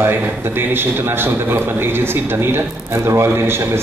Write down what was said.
By the Danish International Development Agency, DANIDA, and the Royal Danish Embassy.